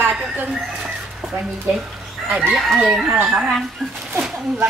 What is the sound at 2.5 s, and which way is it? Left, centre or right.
Speech, centre.